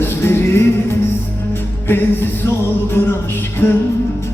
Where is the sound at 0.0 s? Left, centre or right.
Left.